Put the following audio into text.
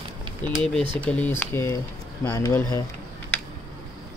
तो ये बेसिकली इसके मैनुअल है।